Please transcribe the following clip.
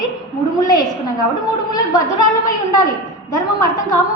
మూడు ముళ్ళే వేసుకున్నాం కాబట్టి మూడు ముళ్ళకు బద్దురాలమై ఉండాలి. ధర్మం, అర్థం, కామం.